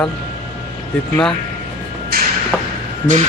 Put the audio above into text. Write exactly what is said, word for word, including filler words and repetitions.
इतना मिल।